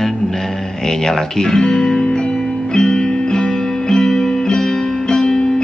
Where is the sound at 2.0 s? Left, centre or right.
Left.